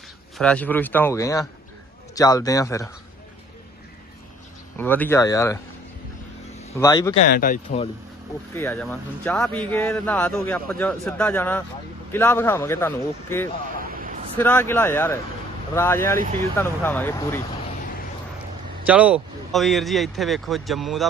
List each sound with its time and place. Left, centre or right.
0.3 s a man's voice: centre
4.8 s a man's voice: centre
6.6 s speech: centre
7.3 s speech: left
8.5 s a man's voice: centre
13.7 s a sound: right
14.3 s a man's voice: centre
18.9 s speech: centre